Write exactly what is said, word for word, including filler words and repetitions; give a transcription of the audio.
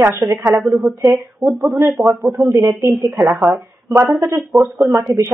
আসরের খেলাগুলো হচ্ছে। উদ্বোধনের পর প্রথম দিনে তিনটি খেলা হয়। বাধারঘাটের স্পোর্টস স্কুল মাঠে বিশাল।